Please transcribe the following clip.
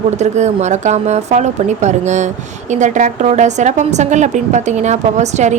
கொடுத்துருக்கு. மறக்காமல் ஃபாலோ பண்ணி பாருங்கள். இந்த டிராக்டரோட சிறப்பம்சங்கள் அப்படின்னு பார்த்தீங்கன்னா பவர் ஸ்டேரிங்.